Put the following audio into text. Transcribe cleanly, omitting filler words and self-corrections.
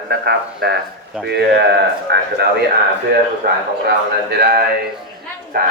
นะครับนะเพื่ออาสนาวิอาเพื่อสุสานของเรานั้นจะได้